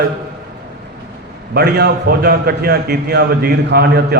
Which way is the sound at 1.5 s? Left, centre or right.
Right.